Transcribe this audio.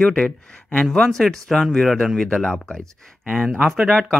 And once it's done, we are done with the lab, guys. And after that,